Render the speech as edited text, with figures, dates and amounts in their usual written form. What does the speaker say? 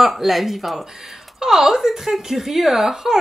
La vie, pardon. Oh, c'est très curieux. Oh.